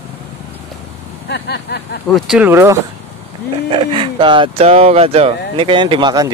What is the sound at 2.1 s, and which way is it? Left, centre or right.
Speech, centre.